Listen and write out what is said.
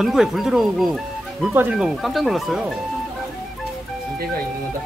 전구에 불 들어오고 물 빠지는 거 보고 깜짝 놀랐어요. 두 개가 있는 건데.